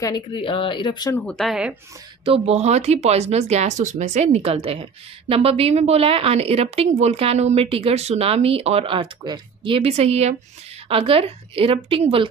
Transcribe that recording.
Eruption होता है तो बहुत ही पॉइजनस गैस उसमें से निकलते हैं। नंबर बी में बोला है an erupting volcano may trigger tsunami और अर्थक्वेक, ये भी सही है। अगर इरप्टिंग